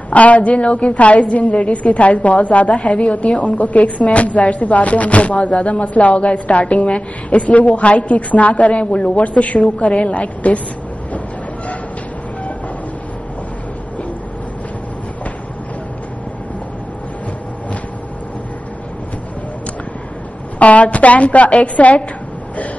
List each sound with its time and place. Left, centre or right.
0.1 s a woman's voice: left
20.5 s speech: left